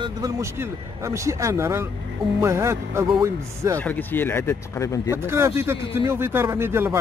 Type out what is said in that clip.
دابا المشكل ماشي أنا، راه أمهات ابوين بزاف. شحال قلت لي العدد تقريبا ديال الناس؟ تقريبا في 300 وفي 400 ديال.